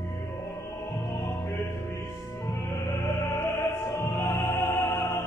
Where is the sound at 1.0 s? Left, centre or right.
Left.